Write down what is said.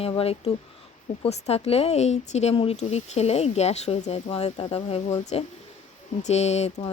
আবার একটু উপোস থাকলে এই চিড়ে মুড়ি টুড়ি খেলে গ্যাস হয়ে যায়। তোমাদের দাদাভাই বলছে যে তোমাদের।